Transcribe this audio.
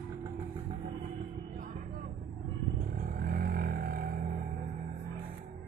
(no speech)